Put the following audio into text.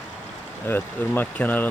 Evet, ırmak kenarında.